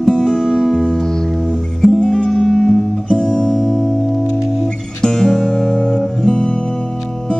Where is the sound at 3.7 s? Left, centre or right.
Centre.